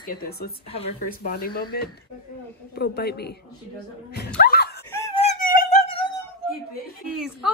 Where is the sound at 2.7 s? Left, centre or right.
Left.